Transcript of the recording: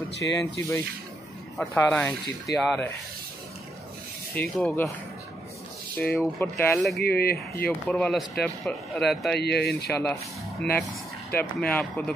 6 इंची बाई 18 इंची तैयार है, ठीक होगा। तो ऊपर टाइल लगी हुई है, ये ऊपर वाला स्टेप रहता है, ये इंशाल्लाह नेक्स्ट स्टेप में आपको।